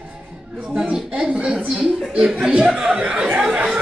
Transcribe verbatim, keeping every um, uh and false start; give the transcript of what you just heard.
C'est-à-dire elle lady et puis.